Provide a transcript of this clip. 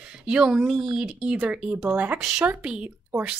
You'll need either a black Sharpie or